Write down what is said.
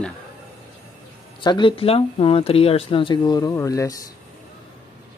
Saglit lang, mga 3 hours lang siguro or less.